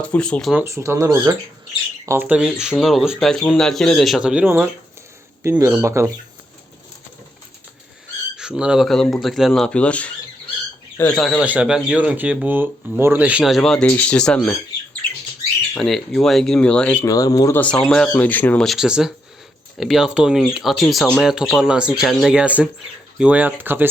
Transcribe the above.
Full sultanlar olacak. Altta bir şunlar olur. Belki bunun erkeğine de eş atabilirim ama bilmiyorum, bakalım. Şunlara bakalım, buradakiler ne yapıyorlar. Evet arkadaşlar, ben diyorum ki bu morun eşini acaba değiştirsem mi? Hani yuvaya girmiyorlar, etmiyorlar. Moru da salmaya atmayı düşünüyorum açıkçası. Bir hafta 10 gün atayım salmaya, toparlansın, kendine gelsin. Yuvaya at, kafes.